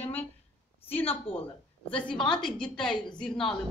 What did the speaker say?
Всі на поле. Засівати дітей зігнали.